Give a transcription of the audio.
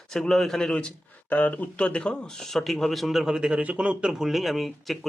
সেগুলো এখানে রয়েছে। তার উত্তর দেখো সঠিকভাবে সুন্দরভাবে দেখা রয়েছে, কোনো উত্তর ভুল নেই, আমি চেক।